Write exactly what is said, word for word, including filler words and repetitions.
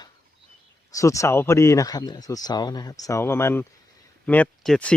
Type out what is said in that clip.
สุดเสาพอดีนะครับเนี่ยสุดเสานะครับ เสาประมาณ เมตรเจ็ดสิบ